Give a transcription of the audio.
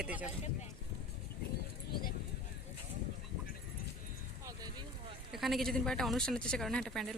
খেতে যাবো। এখানে কিছুদিন পর একটা অনুষ্ঠান হচ্ছে, সে কারণে একটা প্যান্ডেল।